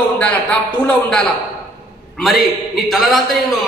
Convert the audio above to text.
ఉండాలా, టాప్ 2లో ఉండాలా. మరి నీ తలరాతని నువ్వు.